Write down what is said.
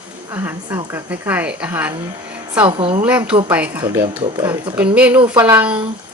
อาหารเช้าก็คล้ายๆ อาหารเช้าของโรงแรมทั่วไปค่ะ โรงแรมทั่วไป ค่ะก็เป็นเมนูฝรั่ง